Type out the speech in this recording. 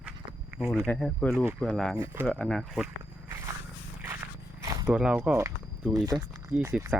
นู่นแหละเพื่อลูกเพื่อหลานเพื่ออนาคต ตัวเราก็อยู่อีกตั้ง20